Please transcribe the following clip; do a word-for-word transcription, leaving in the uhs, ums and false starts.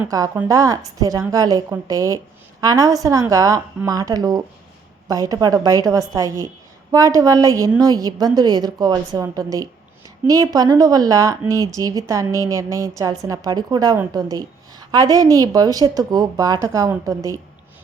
కాకుండా స్థిరంగా లేకుంటే అనవసరంగా మాటలు బయటపడ బయట వస్తాయి. వాటి వల్ల ఎన్నో ఇబ్బందులు ఎదుర్కోవాల్సి ఉంటుంది. నీ పనుల వల్ల నీ జీవితాన్ని నిర్ణయించాల్సిన పని కూడా ఉంటుంది. అదే నీ భవిష్యత్తుకు బాటగా ఉంటుంది.